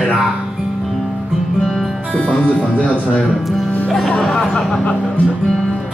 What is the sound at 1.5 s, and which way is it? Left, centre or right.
Music, centre.